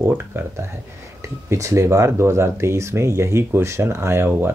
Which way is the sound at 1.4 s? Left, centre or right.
Right.